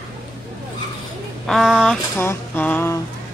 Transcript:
Ah, ha, ha.